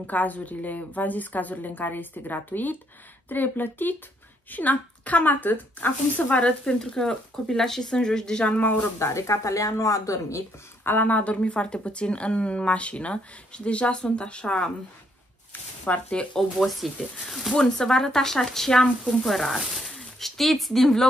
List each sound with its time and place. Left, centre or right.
0.0 s a woman's voice: left
6.6 s speech: centre
8.5 s a woman's voice: left
9.0 s speech: left
10.8 s a sound: left
11.1 s speech: left
15.8 s speech: left
16.3 s speech: centre
17.6 s speech: centre